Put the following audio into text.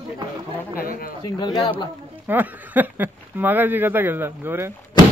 Single काय आपला. मागाशी कसा गेला जोरे.